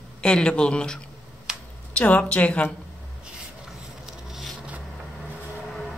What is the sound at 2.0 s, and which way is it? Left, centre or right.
Speech, centre.